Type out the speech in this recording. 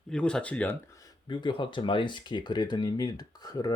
1947년 미국의 화학자 마린스키, 그레드니 및